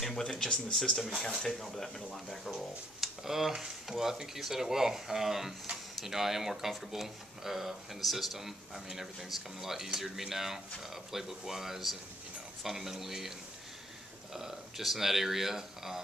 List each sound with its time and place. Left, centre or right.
0.1 s speech: centre
2.5 s speech: centre
14.3 s speech: centre